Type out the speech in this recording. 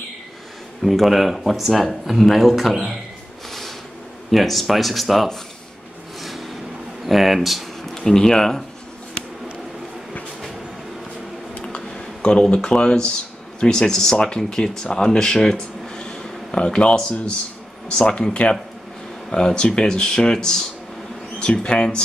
And we got a, what's that? A nail cutter. Yeah, it's basic stuff. And in here, got all the clothes, 3 sets of cycling kit, an undershirt, glasses, cycling cap, 2 pairs of shirts, 2 pants.